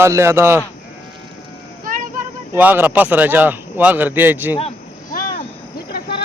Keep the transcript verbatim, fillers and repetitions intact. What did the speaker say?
चालले आता वाघरा पसरायच्या, वाघर द्यायची. इकडं.